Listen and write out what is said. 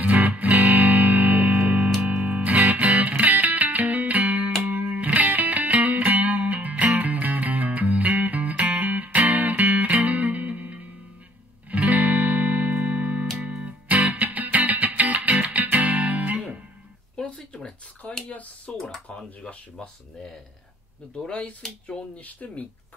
このスイッチもね、使いやすそうな感じがしますね。ドライスイッチオンにしてミック。